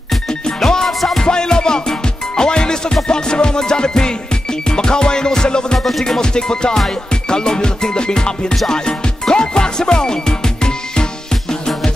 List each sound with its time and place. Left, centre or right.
0.3 s music: centre
5.8 s music: centre